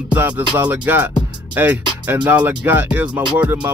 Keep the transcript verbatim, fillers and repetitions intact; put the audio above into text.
Sometimes that's all I got. Hey, and all I got is my word and my